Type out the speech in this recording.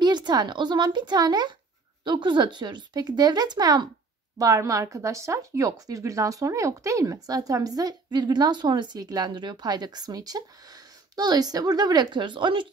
Bir tane. O zaman bir tane 9 atıyoruz. Peki devretmeyen var mı arkadaşlar? Yok. Virgülden sonra yok değil mi? Zaten bize virgülden sonrası ilgilendiriyor payda kısmı için. Dolayısıyla burada bırakıyoruz. 13.